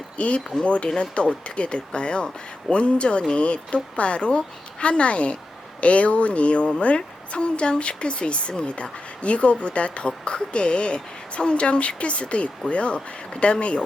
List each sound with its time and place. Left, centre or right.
0.2 s a woman's voice: left